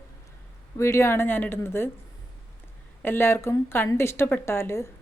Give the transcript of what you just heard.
Video ആണ് ഞാനിടുന്നത്. എല്ലാവർക്കും കണ്ടിഷ്ടപ്പെട്ടാൽ.